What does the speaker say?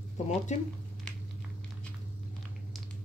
طماطم.